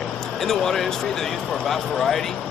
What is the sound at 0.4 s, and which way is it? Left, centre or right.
Speech, centre.